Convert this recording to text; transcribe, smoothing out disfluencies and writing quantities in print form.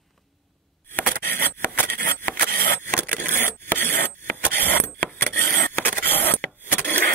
(no speech)